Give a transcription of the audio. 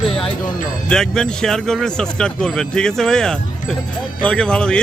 I don't know. দেখবেন, share করবেন, subscribe করবেন, ঠিক আছে ভাইয়া? ওকে, ভালো।